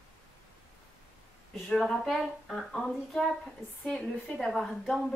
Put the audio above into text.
Je le rappelle, un handicap, c'est le fait d'avoir d'emblée